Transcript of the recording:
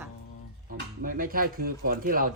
ไม่ใช่คือก่อนที่เรา